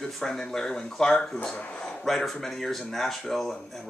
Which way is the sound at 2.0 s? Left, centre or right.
Centre.